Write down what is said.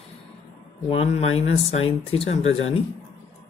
One minus sine theta আমরা জানি।